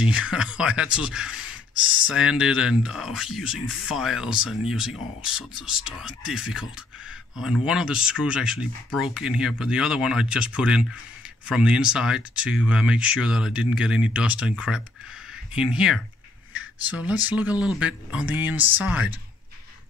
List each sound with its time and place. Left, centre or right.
0.1 s speech: centre